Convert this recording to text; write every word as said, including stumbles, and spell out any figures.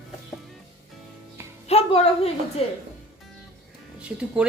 সব বরফ হয়ে গেছে। সে তুই করে।